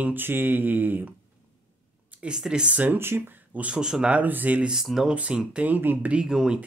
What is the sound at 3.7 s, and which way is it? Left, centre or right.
Speech, centre.